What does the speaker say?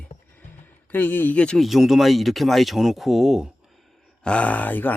이게 지금 이 정도 많이 이렇게 많이 져놓고, 아, 이거.